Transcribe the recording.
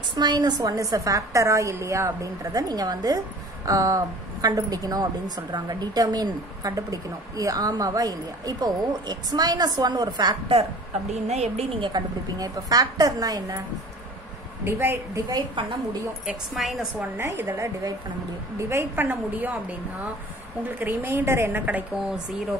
X minus 1 is a ஃபேக்டரா இல்லையா அப்படின்றத நீங்கள் வந்து கண்டுபிடிக்கணும் அப்படின்னு சொல்கிறாங்க. டிட்டர்மின், கண்டுபிடிக்கணும், ஆமாவா இல்லையா. இப்போது X minus 1 ஒரு ஃபேக்டர் அப்படின்னு எப்படி நீங்கள் கண்டுபிடிப்பீங்க? இப்போ ஃபேக்டர்னா என்ன? டிவைட் பண்ண முடியும். எக்ஸ் மைனஸ் 1 இதில் டிவைட் பண்ண முடியும். டிவைட் பண்ண முடியும் அப்படின்னா உங்களுக்கு ரிமைண்டர் என்ன கிடைக்கும்? ஜீரோ.